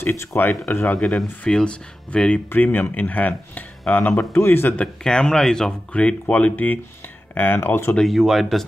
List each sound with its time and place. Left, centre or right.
0.0 s speech: left
0.9 s speech: centre
2.5 s speech: left
4.1 s speech: left
4.7 s speech: centre; by 7.9 s left
8.0 s speech: centre